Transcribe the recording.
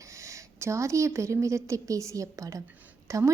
ஜாதிய பெருமிதத்தை பேசிய படம். தமிழ்.